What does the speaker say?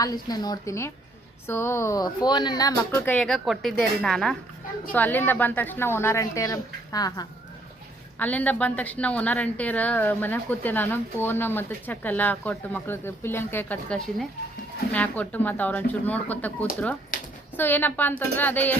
ಲಿಸ್ಟ್ನ ನೋಡ್ತೀನಿ. ಸೊ ಫೋನನ್ನು ಮಕ್ಳ ಕೈಯಾಗ ಕೊಟ್ಟಿದ್ದೆ ರೀ ನಾನು. ಸೊ ಅಲ್ಲಿಂದ ಬಂದ ತಕ್ಷಣ ಓನರ್ ಅಂಟೇರ್, ಹಾಂ, ಅಲ್ಲಿಂದ ಬಂದ ತಕ್ಷಣ ಓನರ್ ಅಂಟೇರ ಮನ್ಯಾಗ ಕೂತೆ ನಾನು. ಫೋನ್ ಮತ್ತು ಚೆಕ್ ಎಲ್ಲ ಕೊಟ್ಟು ಮಕ್ಳಿಗೆ ಪಿಲ್ಲನ್ ಕೈ ಕಟ್ಕಶಿನಿ ಮ್ಯಾಗ ಕೊಟ್ಟು ಮತ್ತು ಅವ್ರೊಂಚೂರು ನೋಡ್ಕೊತ ಕೂತ್ರು. ಸೊ ಏನಪ್ಪ ಅಂತಂದ್ರೆ ಅದೇ.